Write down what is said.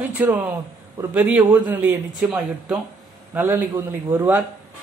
ஃபியூச்சரும் ஒரு பெரிய உயர்ந்த நிலையை நிச்சயமாக எட்டும். நல்ல நிலைக்கு உயர்ந்த நிலைக்கு வருவார்.